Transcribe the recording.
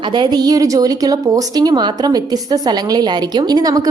അതായത് ഈ ഒരു ജോലിക്കുള്ള പോസ്റ്റിംഗ് മാത്രം വ്യത്യസ്ത സ്ഥലങ്ങളിലായിരിക്കും. ഇനി നമുക്ക്